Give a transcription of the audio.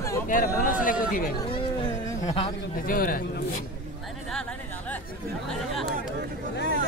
यार बोनस लेको दिबे जोर।